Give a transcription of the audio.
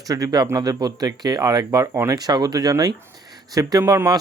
টিপে আপনাদের প্রত্যেককে আরেকবার অনেক স্বাগত জানাই। সেপ্টেম্বর মাস।